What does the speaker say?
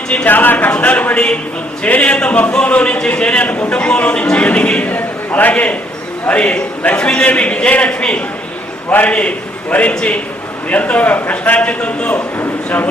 చాలా కష్టాలు పడి చేనేత మగ్గంలో నుంచి, చేనేత కుటుంబంలో నుంచి ఎదిగి, అలాగే మరి లక్ష్మీదేవి విజయలక్ష్మి వారిని వరించి ఎంతో కష్టార్జితంతో.